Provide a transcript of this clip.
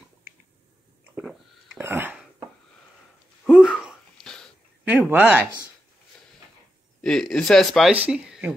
Whew. It was. Is that spicy? It